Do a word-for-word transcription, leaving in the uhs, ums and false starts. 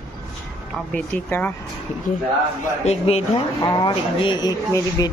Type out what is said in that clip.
और बेटी का ये एक बेड है और ये एक मेरी बेटी।